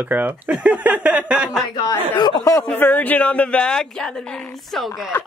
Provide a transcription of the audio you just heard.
Velcro. Oh my god. That Oh, Virgin on the back. Yeah, that would be so good.